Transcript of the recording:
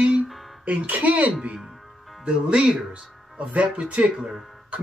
And can be the leaders of that particular